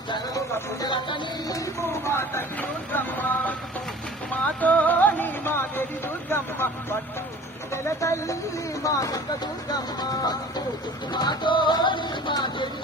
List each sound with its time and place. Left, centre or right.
0.8 s music: left
1.5 s speech: left
2.9 s vehicle: left
4.6 s music: centre
6.3 s speech: left
11.1 s music: left